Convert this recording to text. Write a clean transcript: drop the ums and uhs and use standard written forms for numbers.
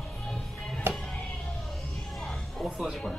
放送事故。